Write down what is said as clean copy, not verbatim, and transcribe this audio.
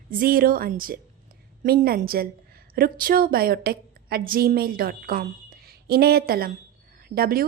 05. மின்னஞ்சல் rukchobiotech@gmail.com. இணையதளம் www.